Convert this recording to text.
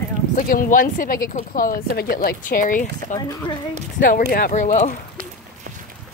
It's like in one sip I get Coca-Cola, one sip I get like cherry. So I know, right? It's not working out very well.